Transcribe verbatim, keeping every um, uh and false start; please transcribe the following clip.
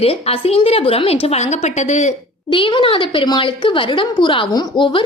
அசீந்திரபுரம் என்று வழங்கப்பட்டது. தேவநாத பெருமாளுக்கு வருடம் பூராவும் ஒவ்வொரு